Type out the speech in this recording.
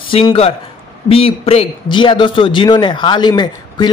Singer B प्राक, जी हाँ दोस्तों, जिन्होंने हाल ही में।